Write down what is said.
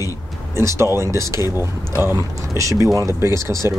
Installing this cable. It should be one of the biggest considerations.